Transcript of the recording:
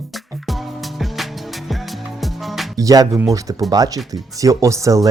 Як ви можете побачити, ці.